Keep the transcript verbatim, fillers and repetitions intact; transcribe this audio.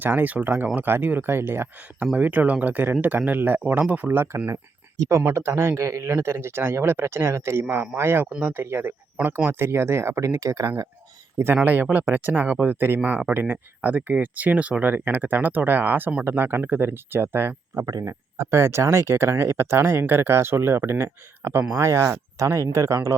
ஜானகி சொல்கிறாங்க, உனக்கு அறிவு இருக்கா இல்லையா? நம்ம வீட்டில் உள்ளவங்களுக்கு ரெண்டு கண்ணு இல்லை, உடம்பு ஃபுல்லாக கண்ணு. இப்போ மட்டும் தனம் இங்கே இல்லைன்னு தெரிஞ்சிச்சுன்னா எவ்வளோ பிரச்சனையாகும் தெரியுமா? மாயாவுக்கும் தான் தெரியாது, உனக்குமா தெரியாது அப்படின்னு கேட்குறாங்க. இதனால் எவ்வளோ பிரச்சனை ஆக போகுது தெரியுமா அப்படின்னு. அதுக்கு சீனு சொல்கிறாரு, எனக்கு தனத்தோட ஆசை மட்டும்தான் கண்ணுக்கு தெரிஞ்சிச்சு அத்தை அப்படின்னு. அப்போ ஜானகி கேட்குறாங்க, இப்போ தனம் எங்கே இருக்கா சொல்லு அப்படின்னு. அப்போ மாயா தனம் எங்கே இருக்காங்களோ.